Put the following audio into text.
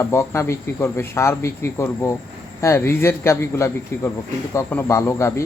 বকনা বিক্রি করবে, সার বিক্রি করব, হ্যাঁ, রিজেক্ট গাবিগুলা বিক্রি করব, কিন্তু কখনো ভালো গাবি।